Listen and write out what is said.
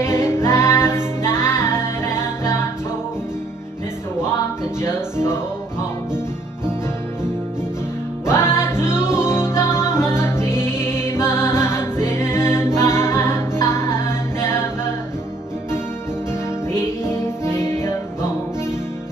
Last night and I told Mr. Walker just go home. Why do the demons in my mind never leave me alone?